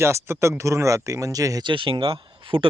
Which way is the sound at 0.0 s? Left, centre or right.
Right.